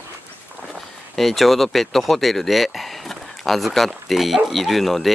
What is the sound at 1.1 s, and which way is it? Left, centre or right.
Speech, centre.